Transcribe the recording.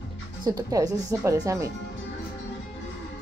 Siento que a veces sí se parece a mí.